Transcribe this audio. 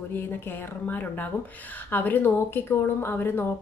ചെയ്യുന്ന കെയർമാരുണ്ടാകും. അവർ നോക്കിക്കോളും. അവർ.